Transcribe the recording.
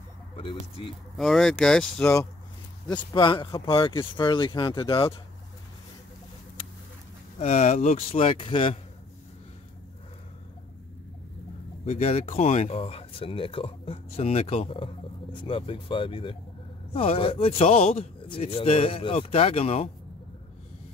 But it was deep. All right, guys, so this park is fairly haunted out. Looks like we got a coin. Oh, it's a nickel. It's a nickel. Oh, it's not Big Five either. Oh, it's old. It's the octagonal.